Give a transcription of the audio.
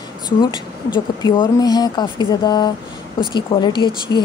Suit जो कि pure में है, काफ़ी ज़्यादा उसकी क्वालिटी अच्छी है।